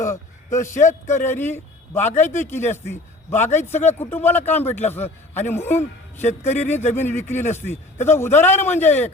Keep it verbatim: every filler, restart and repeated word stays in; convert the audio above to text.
तर शेतकऱ्यांनी बागायती केली असती, बागायत सगळ्या कुटुंबाला काम भेटलं असतं आणि म्हणून शेतकऱ्यांनी जमीन विकली नसती. त्याचं उदाहरण म्हणजे एक.